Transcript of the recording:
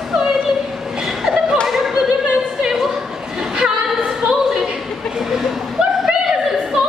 Quietly at the corner of the defense table, hands folded. What fate has in store?